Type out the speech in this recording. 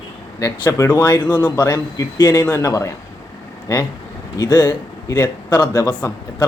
രക്ഷപ്പെടുമായിരുന്നു എന്നും പറയാം, കിട്ടിയനേന്ന് തന്നെ പറയാം. ഇത് എത്ര ദിവസം, എത്ര